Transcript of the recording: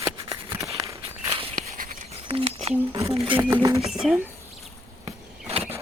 Потім подивлюся.